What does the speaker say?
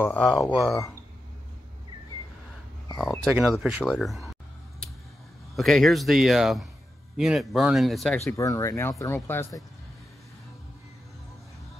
I'll take another picture later. Okay, here's the unit burning. It's actually burning right now, thermoplastic.